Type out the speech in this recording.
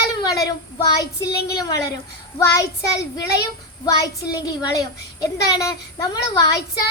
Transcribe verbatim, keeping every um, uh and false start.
വളരും, വായിച്ചില്ലെങ്കിലും വളരും. വായിച്ചാൽ വിളയും, വായിച്ചില്ലെങ്കിൽ വളയും. എന്താണ്? നമ്മൾ വായിച്ചാൽ.